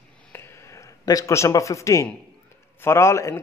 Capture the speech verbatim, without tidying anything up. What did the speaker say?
Next question number fifteen. For all n.